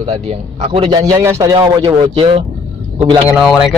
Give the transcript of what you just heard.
Tadi yang aku udah janjian guys tadi sama bocil-bocil, aku bilangin sama mereka.